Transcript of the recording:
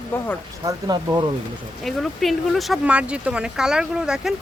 বহর। 3.5 হাত বহর হবে এগুলো সব। এগুলো প্রিন্টগুলো সব মার্জিত, মানে কালারগুলো দেখেন।